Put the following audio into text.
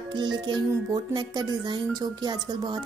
लेके आई हूँ बोट नेक का डिज़ाइन जो कि आजकल बहुत।